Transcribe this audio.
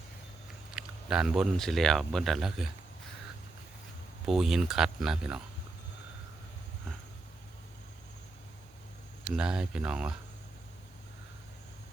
ด้านบนสิแล้วเบิดแล้วคือ ปูหินขัดนะพี่น้อง ได้พี่น้องวะ